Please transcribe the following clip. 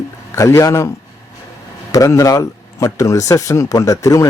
கல்யாணம், பிறந்தநாள் மற்றும் ரிசப்ஷன் போன்ற திருமண.